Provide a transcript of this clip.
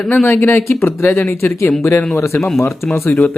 നായകനാക്കി പൃഥ്വിരാജ് അണിയിച്ചൊരുക്കി എമ്പുരാൻ എന്ന് പറയുന്ന സിനിമ മാർച്ച് മാസം 25